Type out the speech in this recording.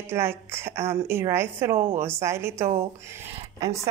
Like erythritol or xylitol, and